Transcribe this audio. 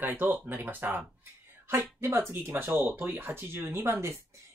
解となりました。はい。では次行きましょう。問い82番です。